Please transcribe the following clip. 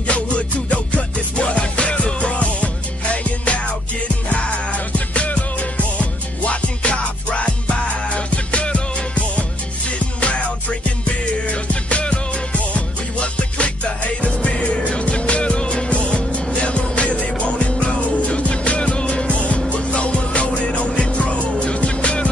Your hood too, don't cut this what I'm flexing, bruh. Hanging out, getting high. Just a good old boy. Watching cops riding by. Just a good old boy. Sitting round drinking beer. Just a good old boy. We was the clique the haters fear. Just a good old boy. Never really wanted blow. Just a good old boy. Was overloaded on that dro. Just a good